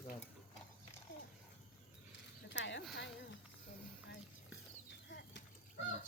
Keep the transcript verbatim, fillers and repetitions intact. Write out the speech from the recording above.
ใส่แล้วใส่แล้วใส่.